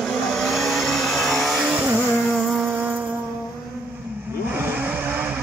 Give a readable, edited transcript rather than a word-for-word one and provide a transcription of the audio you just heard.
(no speech)